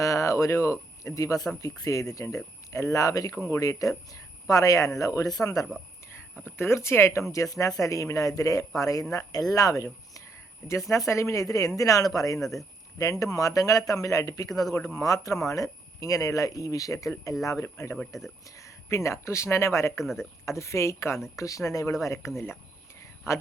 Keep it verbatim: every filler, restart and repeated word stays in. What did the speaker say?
ഒരു ദിവസം ഫിക്സ് ചെയ്തിട്ടുണ്ട്, എല്ലാവർക്കും കൂടിയിട്ട് പറയാനുള്ള ഒരു സന്ദർഭം. അപ്പോൾ തീർച്ചയായിട്ടും ജസ്ന സലീമിനെതിരെ പറയുന്ന എല്ലാവരും, ജസ്ന സലീമിനെതിരെ എന്തിനാണ് പറയുന്നത്? രണ്ട് മതങ്ങളെ തമ്മിൽ അടുപ്പിക്കുന്നത് കൊണ്ട് മാത്രമാണ് ഇങ്ങനെയുള്ള ഈ വിഷയത്തിൽ എല്ലാവരും ഇടപെട്ടത്. പിന്നെ കൃഷ്ണനെ വരക്കുന്നത് അത് ഫേക്കാണ്. കൃഷ്ണനെ ഇവൾ വരക്കുന്നില്ല. അത്.